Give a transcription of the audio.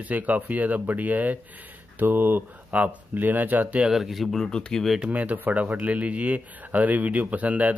से काफ़ी ज़्यादा बढ़िया है। तो आप लेना चाहते हैं अगर किसी ब्लूटूथ की वेट में तो फटाफट ले लीजिए। अगर ये वीडियो पसंद आए।